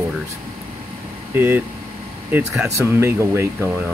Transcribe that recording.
It's got some mega weight going on.